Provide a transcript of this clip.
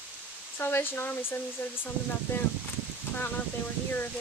Salvation Army said something about them. I don't know if they were here or if they